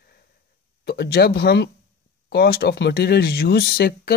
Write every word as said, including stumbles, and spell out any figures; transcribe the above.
तो जब हम cost of material use से।